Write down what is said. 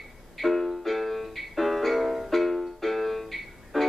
(no speech)